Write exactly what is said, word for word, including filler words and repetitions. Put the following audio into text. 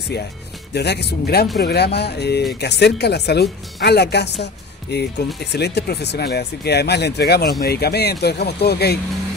De verdad que es un gran programa eh, que acerca la salud a la casa eh, con excelentes profesionales. Así que además le entregamos los medicamentos, dejamos todo ok.